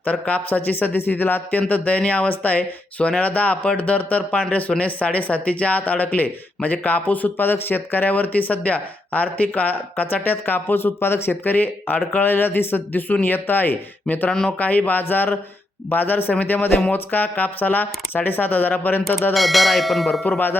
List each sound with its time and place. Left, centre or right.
0.0 s speech: left
15.0 s speech: left
19.3 s bell: centre